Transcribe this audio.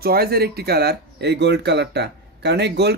চয়েসের একটি কালার এই গোল্ড কালারটা, কারণ এই গোল্ড।